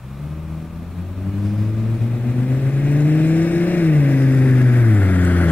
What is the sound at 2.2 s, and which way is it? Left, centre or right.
Vehicle, left.